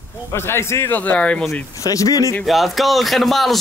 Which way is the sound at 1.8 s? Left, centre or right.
Left.